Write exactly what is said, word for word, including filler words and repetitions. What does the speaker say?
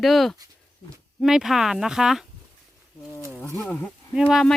เด้อไม่ผ่านนะคะ เออ ไม่ว่าไม่